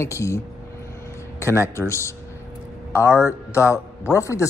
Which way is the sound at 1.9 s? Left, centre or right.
Left.